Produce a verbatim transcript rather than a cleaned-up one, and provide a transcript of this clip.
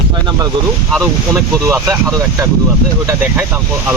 ছয় নাম্বার গরু, আরো অনেক গরু আছে, আরো একটা গরু আছে, ওটা দেখাই তারপর।